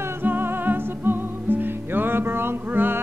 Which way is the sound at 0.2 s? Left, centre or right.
Right.